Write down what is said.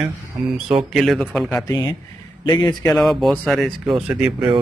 हम शौक के लिए तो फल खाते ही हैं, लेकिन इसके अलावा बहुत सारे इसके औषधीय प्रयोग।